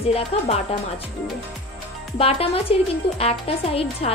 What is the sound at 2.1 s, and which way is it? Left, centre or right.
Speech, left.